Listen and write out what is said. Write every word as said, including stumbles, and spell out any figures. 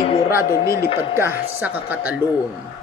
Sigurado lilipad ka sa kakatalon.